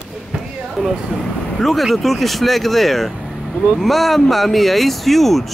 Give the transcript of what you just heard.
Look at the Turkish flag there. Mamma mia, it's huge.